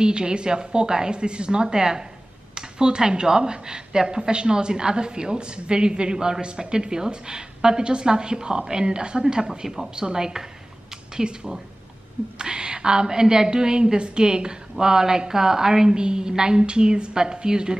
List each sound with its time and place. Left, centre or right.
0.0 s a woman's voice: right